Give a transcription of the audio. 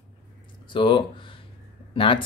So Nats.